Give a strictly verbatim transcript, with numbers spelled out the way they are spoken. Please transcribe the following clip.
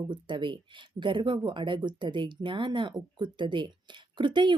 ಹೋಗುತ್ತವೆ. ಗರ್ವವು ಅಡಗುತ್ತದೆ, ಜ್ಞಾನ ಉಕ್ಕುತ್ತದೆ. ಕೃತಯುಗ.